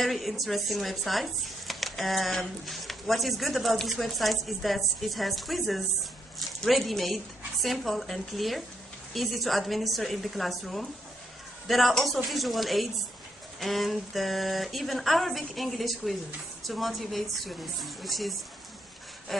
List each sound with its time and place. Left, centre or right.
0.0 s speech: centre